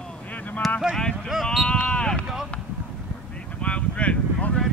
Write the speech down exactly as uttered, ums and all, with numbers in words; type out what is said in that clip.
Yeah, Demar. Nice, Demar. See, Demar was ready.